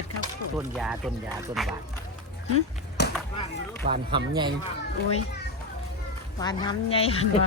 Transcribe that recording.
ต้นยาต้นยาต้นบาด หึ หวานหำใหญ่ อุ้ย หวานทำไงมันวะ